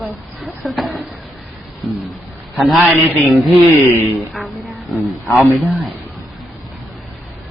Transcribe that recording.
ท่านให้ในสิ่งที่ เอาไม่ได้ เอาไม่ได้